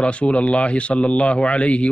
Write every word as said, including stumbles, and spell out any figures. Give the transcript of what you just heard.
رسول الله صلى الله عليه.